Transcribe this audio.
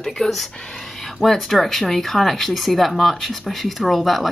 Because when it's directional you can't actually see that much, especially through all that